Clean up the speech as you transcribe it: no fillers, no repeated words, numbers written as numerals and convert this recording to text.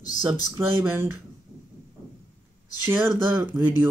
Subscribe and share the video.